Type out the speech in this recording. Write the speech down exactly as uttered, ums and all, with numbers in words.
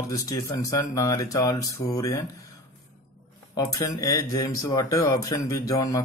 Stephenson, നാല് Charles Fourier. Option A James Watt, option B John.